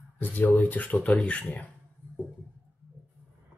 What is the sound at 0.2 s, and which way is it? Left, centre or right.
Speech, left.